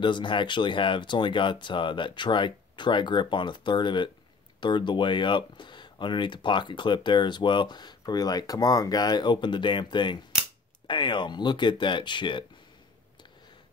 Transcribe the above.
Doesn't actually have, it's only got that TriGrip on a third of it, third the way up underneath the pocket clip there as well. Probably like, come on guy, open the damn thing. Bam, look at that shit.